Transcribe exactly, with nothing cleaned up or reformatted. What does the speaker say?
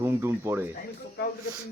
ঘুম টুম পড়ে।